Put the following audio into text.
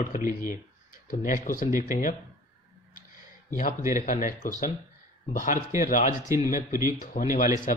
कर लीजिए। तो नेक्स्ट क्वेश्चन देखते हैं अब। यहाँ पर दे रखा नेक्स्ट क्वेश्चन, भारत के राजचिन्ह में प्रयुक्त होने वाले शब्द।